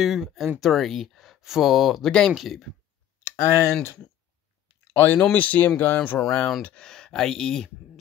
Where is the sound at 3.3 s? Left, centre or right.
Left.